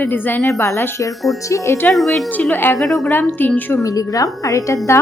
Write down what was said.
ডিজাইনের বালা শেয়ার করছি। এটার ওয়েট ছিল 11 গ্রাম 300 মিলিগ্রাম আর এটার দাম।